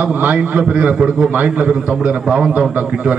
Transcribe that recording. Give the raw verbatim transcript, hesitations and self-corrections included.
మా ఇంట్లో పెరిగిన కొడుకు, మా ఇంట్లో పెరిగిన తమ్ముడు అనే భావంతో ఉంటాం కిట్టు.